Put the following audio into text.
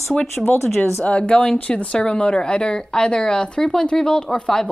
Switch voltages going to the servo motor, either 3.3 volt or 5 volt.